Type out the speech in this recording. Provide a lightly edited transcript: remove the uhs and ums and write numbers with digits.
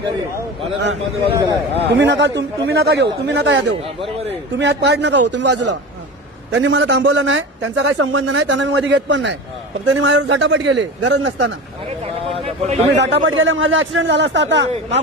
तुम्ही नका घेऊ, तुम्ही नका या देऊ. तुम्ही यात पार्ट नका हो, तुम्ही बाजूला. त्यांनी मला थांबवलं नाही, त्यांचा काही संबंध नाही, त्यांना मी मध्ये घेत पण नाही. फक्त त्यांनी माझ्यावर झटापट केले गरज नसताना. तुम्ही झटापट केले, माझा ऍक्सिडेंट झाला असता आता.